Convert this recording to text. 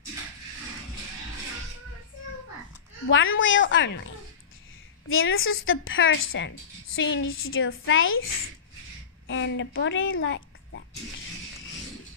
One wheel only. Then this is the person. So you need to do a face and a body like that.